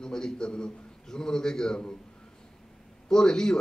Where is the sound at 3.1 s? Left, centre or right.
Centre.